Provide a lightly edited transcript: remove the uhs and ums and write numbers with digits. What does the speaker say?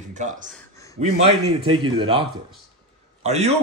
Concussed. We might need to take you to the doctors. Are you